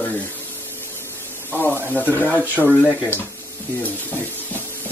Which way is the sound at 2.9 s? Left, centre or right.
Left.